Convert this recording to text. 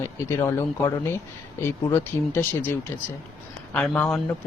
এদের অলঙ্করণে এই পুরো থিমটা সেজে উঠেছে। আর মা অন্নপূর্ণা।